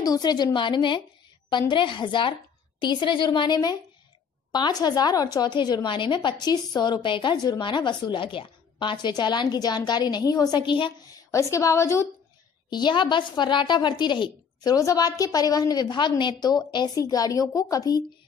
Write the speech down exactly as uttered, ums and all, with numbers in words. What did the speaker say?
दूसरे जुर्माने में पंद्रह हजार, तीसरे जुर्माने में पांच हजार और चौथे जुर्माने में पच्चीस सौ रुपए का जुर्माना वसूला गया। पांचवें चालान की जानकारी नहीं हो सकी है और इसके बावजूद यह बस फर्राटा भरती रही। फिरोजाबाद के परिवहन विभाग ने तो ऐसी गाड़ियों को कभी।